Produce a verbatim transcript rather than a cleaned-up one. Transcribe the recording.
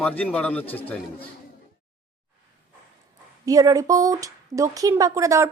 Margin বাড়ানোর চেষ্টায় নেমেছি। ব্যুরো রিপোর্ট, দক্ষিণ বাঁকুড়া দর্পণ।